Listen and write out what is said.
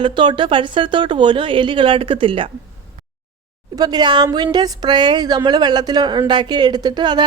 പരിസരത്തോട്ട് പോലും എലികൾ അടുക്കത്തില്ല. ഇപ്പോൾ ഗ്രാമ്പുവിന്റെ സ്പ്രേ നമ്മൾ വെള്ളത്തിൽ ഉണ്ടാക്കി എടുത്തിട്ട് അത്